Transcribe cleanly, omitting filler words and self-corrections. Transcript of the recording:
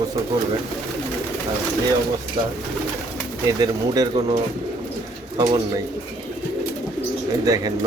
গোসল করবেন। আর যে অবস্থা, এদের মুডের কোনো খবর নেই। এই দেখেন।